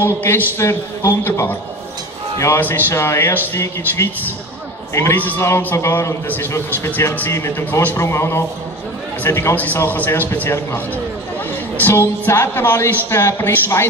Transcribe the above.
Gestern wunderbar. Ja, es ist der erste Sieg in der Schweiz, im Riesenslalom sogar, und es ist wirklich speziell gewesen, mit dem Vorsprung auch noch. Es hat die ganze Sache sehr speziell gemacht. Zum zehnten Mal ist der Schweizer.